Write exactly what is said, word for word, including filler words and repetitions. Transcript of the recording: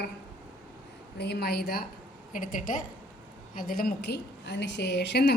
അല്ലെങ്കിൽ മൈദ എടുത്തിട്ട് അതിൽ മുക്കി അതിന് ശേഷം.